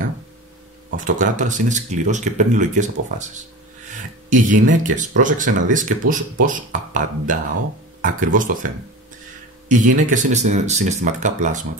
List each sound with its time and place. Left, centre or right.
0.9 s speech: right
4.3 s speech: right